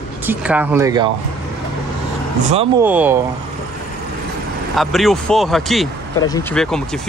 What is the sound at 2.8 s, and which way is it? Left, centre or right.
Speech, centre.